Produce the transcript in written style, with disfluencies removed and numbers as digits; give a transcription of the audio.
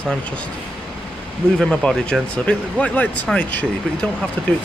I'm just moving my body gently, a bit like Tai Chi, but you don't have to do it.